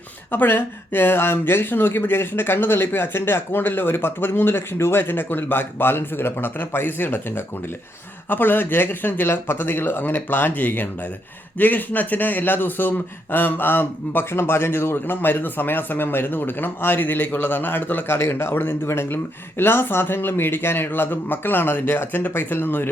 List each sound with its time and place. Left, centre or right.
0.3 s a man's voice: left
9.2 s a man's voice: left